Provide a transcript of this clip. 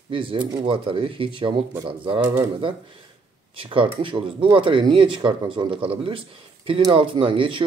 Bizim bu bataryayı hiç yamultmadan, zarar vermeden çıkartmış oluruz. Bu bataryayı niye çıkartmak zorunda kalabiliriz? Pilin altından geçiyor.